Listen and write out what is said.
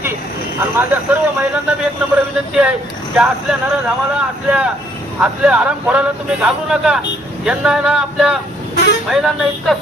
आणि माझ्या सर्व महिलांना बी एक नंबर विनंती आहे की असल्या नराधमाला, असल्या असल्या आरामखोराला तुम्ही घाबरू नका. यांना आहे ना आपल्या महिलांना इतकं.